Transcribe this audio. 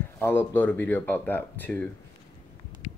I'll upload a video about that too.